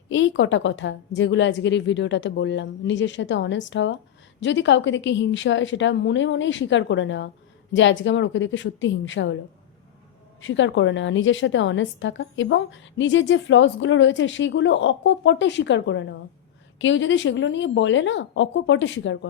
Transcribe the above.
এই কটা কথা যেগুলো আজকের এই ভিডিওটাতে বললাম, নিজের সাথে অনেস্ট হওয়া, যদি কাউকে দেখে হিংসা হয় সেটা মনে মনেই স্বীকার করে নেওয়া যে আজকে আমার ওকে দেখে সত্যি হিংসা হলো, স্বীকার করে নেওয়া, নিজের সাথে অনেস্ট থাকা এবং নিজের যে ফ্লসগুলো রয়েছে সেগুলো অকপটে স্বীকার করে নেওয়া। কেউ যদি সেগুলো নিয়ে বলে না, অকপটে স্বীকার করা।